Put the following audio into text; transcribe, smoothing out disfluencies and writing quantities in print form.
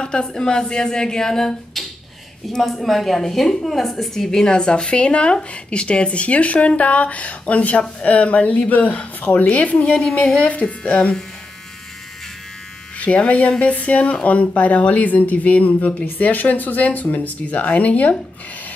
Das immer sehr, sehr gerne. Ich mache es immer gerne hinten. Das ist die Vena Saphena. Die stellt sich hier schön dar. Und ich habe meine liebe Frau Leven hier, die mir hilft. Jetzt scheren wir hier ein bisschen. Und bei der Holly sind die Venen wirklich sehr schön zu sehen. Zumindest diese eine hier.